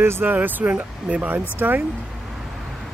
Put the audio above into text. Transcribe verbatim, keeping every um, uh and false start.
Is the restaurant named Einstein.